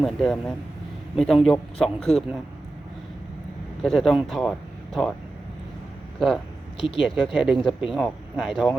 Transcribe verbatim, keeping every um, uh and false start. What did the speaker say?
เหมือนเดิมนะ ไม่ต้องยกสองคืบนะ ก็จะต้องถอดถอด ก็ขี้เกียจก็แค่ดึงสปริงออกหงายท้อง